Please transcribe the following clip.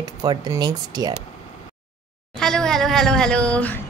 For the next year. Hello, hello, hello, hello.